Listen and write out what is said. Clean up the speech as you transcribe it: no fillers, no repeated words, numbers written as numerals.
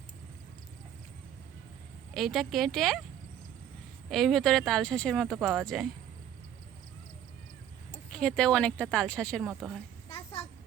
এইটা কেটে এর ভেতরে তালশাঁসের মতো পাওয়া যায়, খেতেও অনেকটা তালশাঁসের মতো হয়।